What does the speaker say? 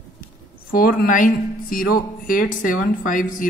4908750।